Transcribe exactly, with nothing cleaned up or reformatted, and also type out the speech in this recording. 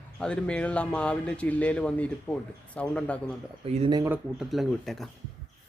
അതിന് മേളിൽ ആ മാവിന്റെ ചില്ലയിൽ വന്ന് ഇരിപ്പുണ്ട്, സൗണ്ട് ഉണ്ടാക്കുന്നുണ്ട്. അപ്പോൾ ഇതിനെയും കൂടെ കൂട്ടത്തിലങ്ങ് വിട്ടേക്കാം.